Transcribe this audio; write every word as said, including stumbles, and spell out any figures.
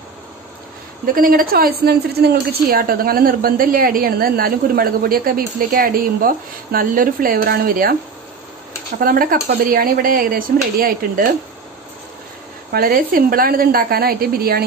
ഇതൊക്കെ നിങ്ങളുടെ ചോയ്സിനനുസരിച്ച് നിങ്ങൾക്ക് ചെയ്യാം കേട്ടോ. അതങ്ങനെ നിർബന്ധമില്ല ആഡ് ചെയ്യണമെന്ന്. എന്നാലും കുരുമുളക് പൊടിയൊക്കെ ബീഫിലേക്ക് ആഡ് ചെയ്യുമ്പോൾ നല്ലൊരു ഫ്ലേവറാണ് വരിക. അപ്പോൾ നമ്മുടെ കപ്പ ബിരിയാണി ഇവിടെ ഏകദേശം റെഡി ആയിട്ടുണ്ട്. വളരെ സിമ്പിളാണ് ഇത് ഉണ്ടാക്കാനായിട്ട്. ബിരിയാണി.